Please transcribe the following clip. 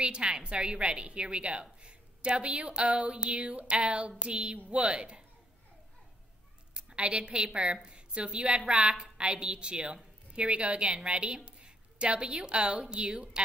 Three times. Are you ready? Here we go. W-O-U-L-D, wood. I did paper, so if you had rock, I beat you. Here we go again. Ready? W-O-U-L-D,